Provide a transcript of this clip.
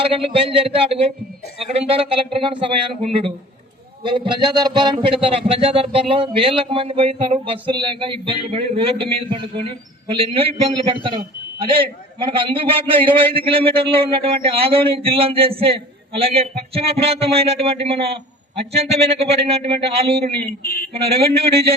6 గంటలకు బయలుదేరితే అటు అక్కడ ఉంటాడు కలెక్టర్ గారి సమయానికి ఉండు. వాళ్ళు ప్రజా దర్బార్ అని పెడతారు. ఆ ప్రజా దర్బార్లో వేలకు మంది పోతారు, బస్సులు లేక ఇబ్బందులు పడి రోడ్డు మీద పండుకొని వాళ్ళు ఎన్నో ఇబ్బందులు పడతారు. అదే మనకు అందుబాటులో 25 కిలోమీటర్లు ఉన్నటువంటి ఆదోని జిల్లాను చేస్తే, అలాగే పశ్చిమ ప్రాంతమైనటువంటి మన అత్యంత వెనుకబడినటువంటి ఆలూరుని మన రెవెన్యూ డివిజన్.